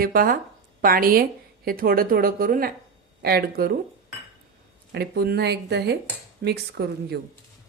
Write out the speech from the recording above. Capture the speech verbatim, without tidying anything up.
हे पहा, पाणी आहे, हे थोडं थोडं करून ॲड करू आणि पुन्हा एकदा हे मिक्स करून घेऊ.